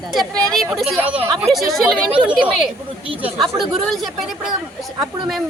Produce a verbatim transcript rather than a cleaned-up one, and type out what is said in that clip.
చెప్పేది ఇప్పుడు శి- అప్పుడు శిష్యులు వింటుంటిమి. అప్పుడు గురువులు చెప్పేది ఇప్పుడు అప్పుడు మేము.